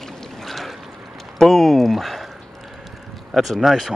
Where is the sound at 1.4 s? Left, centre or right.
Centre.